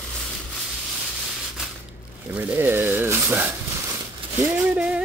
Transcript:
Here it is. Here it